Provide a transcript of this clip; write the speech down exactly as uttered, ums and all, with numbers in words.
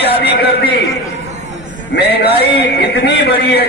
आधी कर दी। महंगाई इतनी बड़ी है।